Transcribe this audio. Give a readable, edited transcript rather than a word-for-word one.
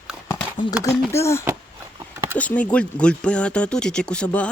Ang gaganda. Tapos may gold. Gold pa yata to. Check ko sa bahay.